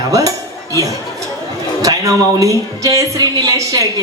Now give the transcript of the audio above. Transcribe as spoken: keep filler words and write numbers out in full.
बर या. काय नाव माऊली? जयश्री निलेश शेळके.